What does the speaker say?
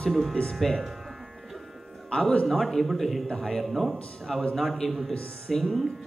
Absolute despair. I was not able to hit the higher notes. I was not able to sing.